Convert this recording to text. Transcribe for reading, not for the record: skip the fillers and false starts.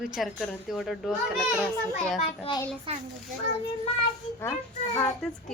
विचार करत तेवढं डोक्याला त्रास होतोय आजकाल. पाठवायला सांगत. हा हा, तेच की.